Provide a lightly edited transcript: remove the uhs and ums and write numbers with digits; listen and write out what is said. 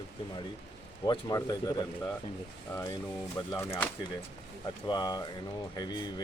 ನಿಯುಕ್ತಿ ಮಾಡಿ ವಾಚ್ ಮಾಡ್ತಾ ಇದ್ದಾರೆ ಅಂತ, ಏನು ಬದಲಾವಣೆ ಆಗ್ತಿದೆ ಅಥವಾ ಏನು ಹೆವಿ.